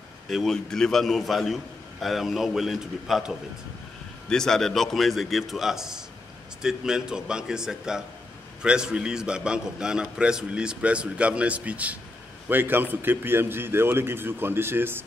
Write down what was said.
It will deliver no value. I am not willing to be part of it. These are the documents they gave to us. Statement of banking sector, press release by Bank of Ghana, press release, governance speech. When it comes to KPMG, they only give you conditions.